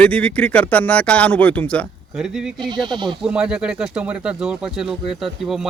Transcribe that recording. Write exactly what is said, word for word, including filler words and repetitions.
खरेदी विक्री करताना काय अनुभव आहे तुमचा? खरेदी विक्रीचे आता भरपूर माझ्याकडे कस्टमर येतात, जवळपासचे लोक येतात किंवा.